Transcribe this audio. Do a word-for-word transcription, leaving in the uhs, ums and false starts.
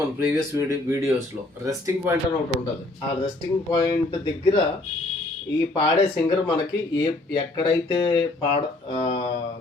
Previous video వీడియోస్లో resting point అని ఒకటి ఉంటుంది. ఆ రెస్టింగ్ పాయింట్ దగ్గర ఈ పాడే సింగర్ మనకి ఏ ఎక్కడైతే పాడ.